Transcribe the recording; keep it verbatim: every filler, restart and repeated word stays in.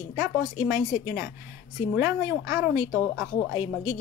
Tapos, i-mindset nyo na, simula ngayong araw na ito, ako ay magiging